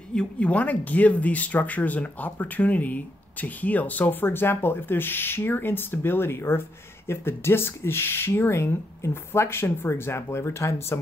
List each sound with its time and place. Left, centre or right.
0.1 s speech: centre; by 11.0 s left